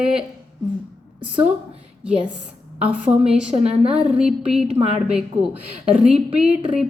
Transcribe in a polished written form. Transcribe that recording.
So S, ಅಫರ್ಮೇಷನನ್ನು repeat ಮಾಡಬೇಕು. Repeat.